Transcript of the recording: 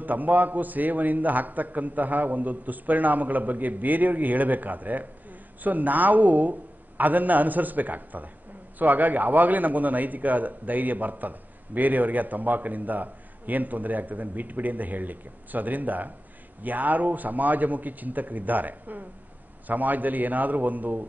ತಂಬಾಕು ಸೇವನೆಯಿಂದ ಆಗ್ತಕ್ಕಂತಹ ಒಂದು ದುಷ್ಪರಿಣಾಮಗಳ ಬಗ್ಗೆ ಬೇರೆಯವರಿಗೆ ಹೇಳಬೇಕಾದ್ರೆ ಸೊ ನಾವು ಅದನ್ನು ಅನುಸರಿಸಬೇಕಾಗ್ತದೆ. ಸೊ ಹಾಗಾಗಿ ಆವಾಗಲೇ ನಮಗೊಂದು ನೈತಿಕ ಧೈರ್ಯ ಬರ್ತದೆ, ಬೇರೆಯವರಿಗೆ ಆ ತಂಬಾಕಿನಿಂದ ಏನು ತೊಂದರೆ ಆಗ್ತದೆ ಅಂತ ಬಿಟ್ಬಿಡಿ ಅಂತ ಹೇಳಲಿಕ್ಕೆ. ಸೊ ಅದರಿಂದ ಯಾರು ಸಮಾಜಮುಖಿ ಚಿಂತಕರಿದ್ದಾರೆ, ಸಮಾಜದಲ್ಲಿ ಏನಾದರೂ ಒಂದು